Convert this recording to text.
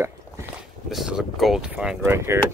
This is a gold find right here.